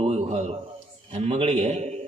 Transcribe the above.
ಹೋದರು. ಹೆಣ್ಮಗಳಿಗೆ.